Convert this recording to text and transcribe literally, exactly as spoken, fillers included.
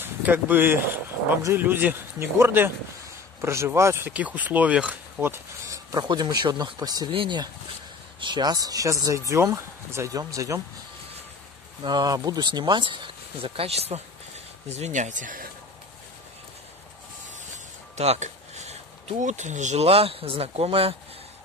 Как бы бомжи люди не гордые, проживают в таких условиях. Вот, проходим еще одно поселение. Сейчас, сейчас зайдем, зайдем, зайдем. А, буду снимать за качество. Извиняйте. Так, тут жила знакомая.